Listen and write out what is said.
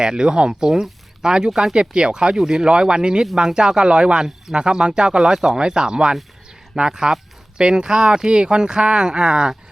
หรือหอมฟุ้ง อายุการเก็บเกี่ยวเขาอยู่100วันนิดๆบางเจ้าก็100วันนะครับ บางเจ้าก็102 103วัน นะครับ เป็นข้าวที่ค่อนข้าง